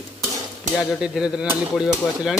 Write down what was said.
ପିଆଜଟି ଧୀରେ ଧୀରେ ନାଲି ପଡ଼ିବାକୁ ଆସିଲାଣି।